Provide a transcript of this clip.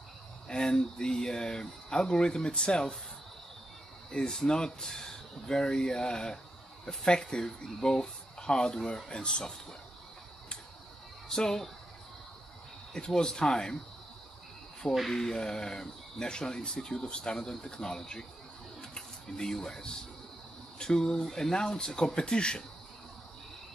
And the algorithm itself is not very effective in both hardware and software. So it was time for the National Institute of Standards and Technology in the US to announce a competition.